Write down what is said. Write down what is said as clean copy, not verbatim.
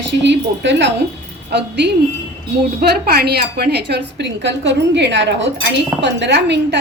अशी ही बोटं लावून अगदी मूठभर पाणी आपण ह्याच्यावर स्प्रिंकल करून घेणार आहोत आणि 15 मिनिटां.